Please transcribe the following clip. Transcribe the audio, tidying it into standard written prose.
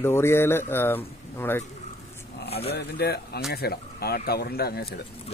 ലോറിയയിൽ നമ്മുടെ അത് ഇതിന്റെ അങ്ങേ സൈഡാണ്, ആ ടവറിന്റെ അങ്ങേ സൈഡ്.